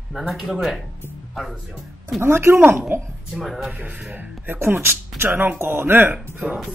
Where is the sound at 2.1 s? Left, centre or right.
Right.